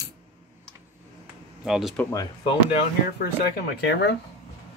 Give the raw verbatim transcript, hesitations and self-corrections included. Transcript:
I'll just put my phone down here for a second, my camera.